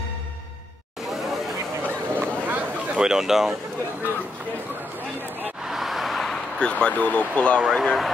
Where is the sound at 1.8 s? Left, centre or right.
Right.